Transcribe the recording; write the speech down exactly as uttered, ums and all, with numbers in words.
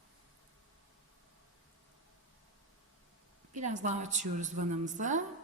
Biraz daha açıyoruz vanamızı.